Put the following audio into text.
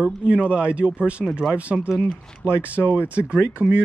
You know, the ideal person to drive something like so. It's a great commuter.